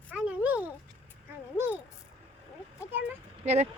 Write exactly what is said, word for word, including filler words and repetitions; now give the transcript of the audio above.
ഏത്?